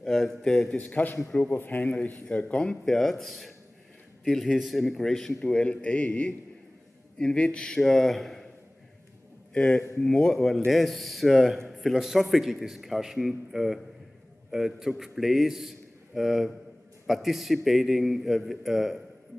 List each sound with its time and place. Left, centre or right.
0.0 s a man's voice: centre
0.7 s a man's voice: left
2.2 s a man's voice: centre
9.5 s a man's voice: centre